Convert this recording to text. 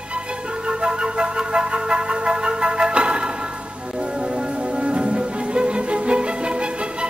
(no speech)